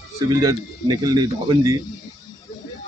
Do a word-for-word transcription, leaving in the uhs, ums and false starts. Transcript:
Civil जज निखिल निधावन जी।